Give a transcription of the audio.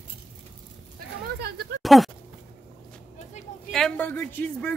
Ça commence à dire. Hamburger, cheeseburger.